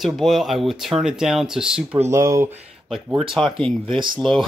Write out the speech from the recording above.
To boil, I would turn it down to super low. Like we're talking this low.